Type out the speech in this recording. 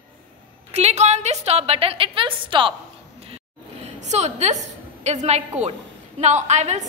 Click on the stop button, it will stop. So this is my code. Now I will